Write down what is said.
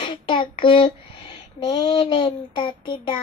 నేనెంతటి.